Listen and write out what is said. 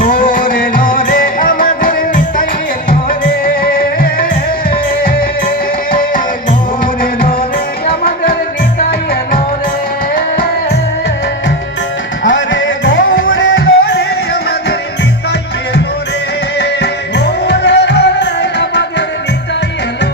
গৌর এলো রে আমাদের নিতাই এলো রে, গৌর এলো রে আমাদের নিতাই এলো রে। আরে গৌর এলো রে আমাদের নিতাই এলো রে। গৌর এলো রে আমাদের নিতাই এলো।